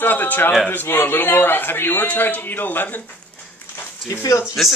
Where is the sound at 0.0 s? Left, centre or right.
Left.